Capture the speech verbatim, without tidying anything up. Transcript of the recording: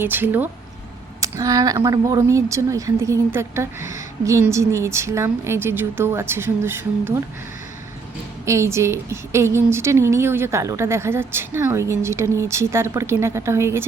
নিয়েছিল। আর আমার বড় মেয়ের জন্য এখান থেকে কিন্তু একটা গেঞ্জি নিয়েছিলাম। এই যে জুতোও আছে সুন্দর সুন্দর। এই যে এই গেঞ্জিটা নিয়ে নিয়ে ওই যে কালোটা দেখা যাচ্ছে না, ওই গেঞ্জিটা নিয়েছি। তারপর কেনাকাটা হয়ে গেছে।